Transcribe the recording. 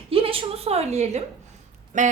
Yine şunu söyleyelim.